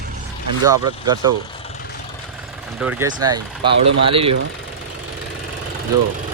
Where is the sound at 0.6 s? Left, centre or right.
Centre.